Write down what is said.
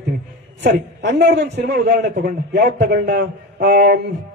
ಸರಿ, ಅಣ್ಣವ್ರದೊಂದು ಸಿನಿಮಾ ಉದಾಹರಣೆ ತಗೊಂಡ, ಯಾವ್ದು ತಗೊಳ್ಳೋಣ?